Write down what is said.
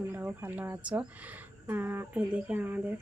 তোমরাও ভালো আছো। এদিকে আমাদের।